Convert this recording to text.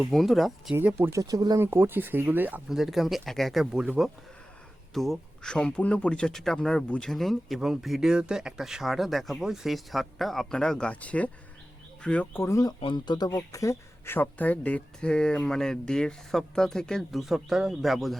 বন্ধুরা, যে যে পরিচর্যাগুলো আমি করছি সেইগুলোই আপনাদেরকে আমি একে একে বলবো। তো সম্পূর্ণ পরিচর্যাটা আপনারা বুঝে নিন এবং ভিডিওতে একটা সারও দেখাবো, সেই সারটা আপনারা গাছে প্রয়োগ করুন অন্ততপক্ষে সপ্তাহে 1.5 সপ্তাহ থেকে 2 সপ্তাহ ব্যবধান।